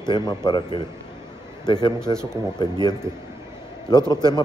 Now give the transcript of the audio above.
Tema para que dejemos eso como pendiente. El otro tema.